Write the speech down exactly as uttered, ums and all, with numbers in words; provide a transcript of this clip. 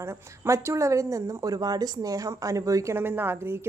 മറ്റുള്ളവരിൽ നിന്നും ഒരുപാട് സ്നേഹം അനുഭവിക്കണമെന്ന് ആഗ്രഹിക്കുന്ന.